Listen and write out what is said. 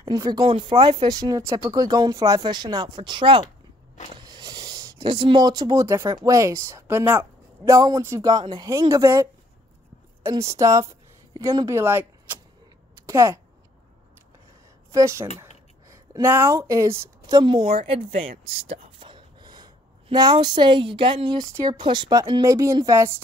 And if you're going fly fishing, you're typically going fly fishing out for trout. There's multiple different ways. But now once you've gotten the hang of it and stuff, you're going to be like, okay, fishing. Now is the more advanced stuff. Now say you're getting used to your push button, maybe invest.